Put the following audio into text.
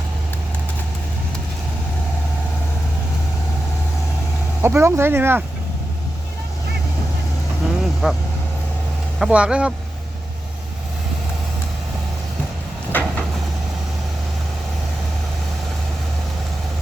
เอาไปลงใส่นี่แม่ ครับ ครับบอกเลยครับ